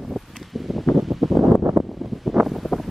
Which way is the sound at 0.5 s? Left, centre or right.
Centre.